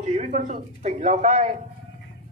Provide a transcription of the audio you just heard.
Chỉ huy quân sự tỉnh Lào Cai.